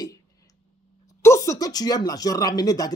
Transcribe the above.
Tout ce que tu aimes là, je ramenais d'Agri.